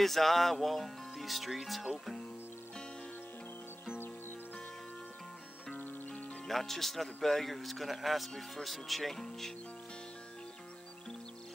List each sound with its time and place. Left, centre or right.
0.0 s speech: centre
6.0 s music: left
6.4 s speech: centre
9.1 s speech: centre